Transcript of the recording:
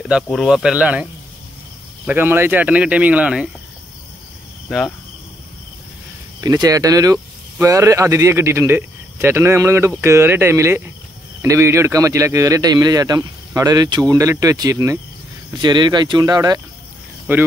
ഇതാ കുറുവാപ്പരലാണ്. ഇതൊക്കെ നമ്മളെ ഈ ചേട്ടന് കിട്ടിയ മീനുകളാണ്. ഇതാ പിന്നെ ചേട്ടനൊരു വേറൊരു അതിഥിയെ കിട്ടിയിട്ടുണ്ട്. ചേട്ടന് നമ്മളിങ്ങോട്ട് കയറിയ ടൈമിൽ എന്റെ വീഡിയോ എടുക്കാൻ പറ്റില്ല. കയറിയ ടൈമിൽ ചേട്ടൻ അവിടെ ഒരു ചൂണ്ടലിട്ട് വെച്ചിരുന്നു. ചെറിയൊരു കൈച്ചൂണ്ട അവിടെ ഒരു.